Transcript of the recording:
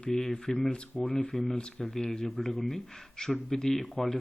Females, only ఫీమేల్స్కి అయితే eligibility ఉంది. Should be the qualify.